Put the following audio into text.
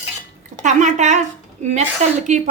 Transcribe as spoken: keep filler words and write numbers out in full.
టమాటా మెత్తలకి.